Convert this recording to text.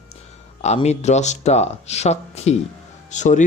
আমি দ্রষ্টা, সাক্ষী। শরীর।